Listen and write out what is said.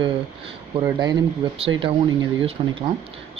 ஒரு டைனமிக் வெப்சைட்டாகவும் நீங்கள் இதை யூஸ் பண்ணிக்கலாம்.